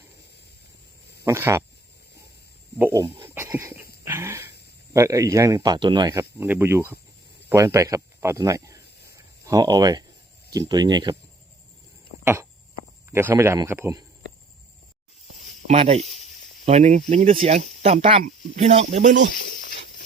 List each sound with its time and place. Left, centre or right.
1.2 s speech: centre
2.7 s speech: centre
4.0 s a sound: centre
4.9 s speech: centre
9.1 s a sound: centre
10.5 s speech: centre
12.2 s a sound: centre
13.1 s speech: centre
15.6 s speech: right
16.0 s speech: left
16.6 s speech: right
19.4 s a sound: left